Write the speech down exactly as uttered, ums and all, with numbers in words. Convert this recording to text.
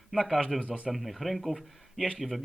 na każdym z dostępnych rynków. Jeśli